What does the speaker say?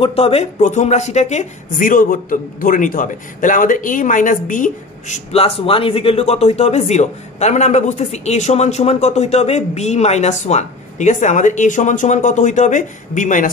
করতে হবে? প্রথম রাশিটাকে জিরো ধরে নিতে হবে। তাহলে আমাদের a minus b plus one is equal to কত হইতে হবে? জিরো। তার মানে আমরা বুঝতেছি এ সমান সমান কত হইতে হবে? B minus one. ঠিক আছে, আমাদের এ সমান সমান কত হইতে হবে? B minus.